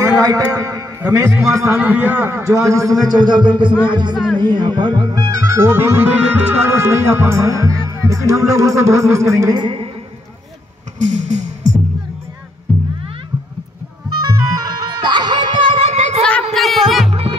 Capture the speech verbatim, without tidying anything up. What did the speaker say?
Writer Ramesh Kumar Sanu भैया जो आज इस समय चौदह अप्रैल के समय आज इस समय नहीं है यहाँ पर, वो भी मुंबई में कुछ कारणवश नहीं आ पाए हैं, लेकिन हम लोग उनको बहुत मिस करेंगे।